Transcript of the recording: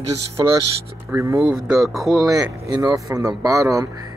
Just flushed, removed the coolant, you know, from the bottom.